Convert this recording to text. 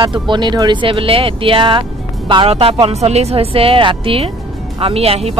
টোপনি ধৰিছে বোলে। এতিয়া 12:45 হৈছে ৰাতিৰ। আমি আহি।